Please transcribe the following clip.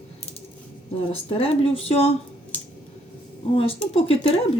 Зараз тереблю все. Ось, ну поки тереблю.